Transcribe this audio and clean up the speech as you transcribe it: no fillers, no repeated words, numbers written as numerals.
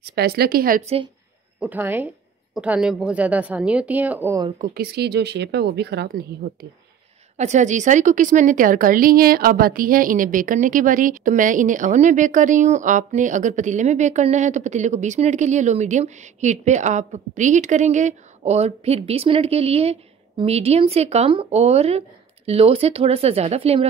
Spatula की help से उठाएं, उठाने में बहुत ज़्यादा आसानी होती है और कुकीज़ की जो शेप है वो भी ख़राब नहीं होती। अच्छा जी, सारी कुकीज़ मैंने तैयार कर ली हैं। अब आती है इन्हें बेक करने की बारी। तो मैं इन्हें ओवन में बेक कर रही हूँ। आपने अगर पतीले में बेक करना है तो पतीले को 20 मिनट के लिए लो मीडियम हीट पे आप प्री हीट करेंगे और फिर 20 मिनट के लिए मीडियम से कम और लो से थोड़ा सा ज़्यादा फ्लेम।